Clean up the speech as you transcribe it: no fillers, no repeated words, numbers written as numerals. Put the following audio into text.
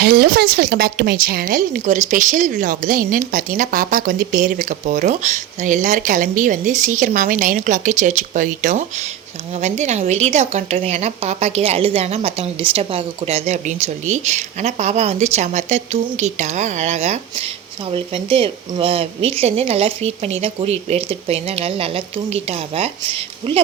Hello friends, welcome back to my channel. இன்றைக்கி ஒரு special vlog தான். என்னென்னு பார்த்தீங்கன்னா, பாப்பாவுக்கு வந்து பேர் வைக்க போகிறோம். எல்லோரும் கிளம்பி வந்து சீக்கிரமாகவே 9 o'clock சர்ச்சுக்கு போயிட்டோம். ஸோ அங்கே வந்து நாங்கள் வெளியே தான் உட்காந்துருந்தோம். ஏன்னா பாப்பாக்கு எதாவது அழுதானா மற்றவங்களுக்கு டிஸ்டர்ப் ஆகக்கூடாது அப்படின்னு சொல்லி. ஆனால் பாப்பா வந்து சமத்தா தூங்கிட்டா அழகாக. ஸோ அவளுக்கு வந்து வீட்டிலேருந்தே நல்லா ஃபீட் பண்ணி தான் கூட்டிகிட்டு எடுத்துகிட்டு போயிருந்தேன். அதனால நல்லா தூங்கிட்டா அவள். உள்ளே.